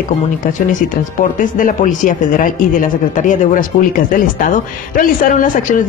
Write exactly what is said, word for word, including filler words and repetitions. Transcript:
Comunicaciones y Transportes, de la Policía Federal y de la Secretaría de Obras Públicas del Estado realizaron las acciones.